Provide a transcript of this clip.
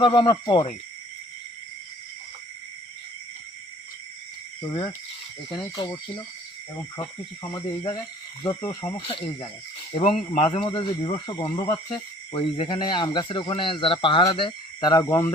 পারবো আমরা পরে। তো viewers, এখানেই কবর ছিল এবং সব কিছু সমাধি এই জায়গায়, যত সমস্যা এই জায়গায়। এবং মাঝে মধ্যে যে বীভৎস গন্ধ পাচ্ছে, ওই যেখানে আম গাছের ওখানে যারা পাহারা দেয় তারা গন্ধ।